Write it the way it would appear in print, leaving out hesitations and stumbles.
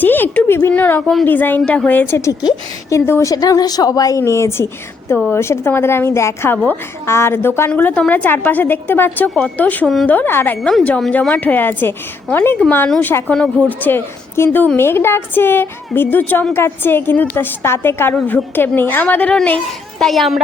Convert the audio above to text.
একটু বিভিন্ন রকম ডিজাইনটা হয়েছে ঠিকই, কিন্তু সেটা আমরা সবাই নিয়েছি, তো সেটা তোমাদের আমি দেখাবো। আর দোকানগুলো তোমরা চারপাশে দেখতে পাচ্ছ কত সুন্দর আর একদম জমজমাট হয়ে আছে। অনেক মানুষ এখনও ঘুরছে, কিন্তু মেঘ ডাকছে, বিদ্যুৎ চমকাচ্ছে, কিন্তু তাতে কারুর ভ্রুক্ষেপ নেই, আমাদেরও নেই। তাই আমরা।